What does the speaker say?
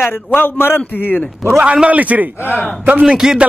Waa maran tihiine. War waxaan maqli jiray dad ninkii.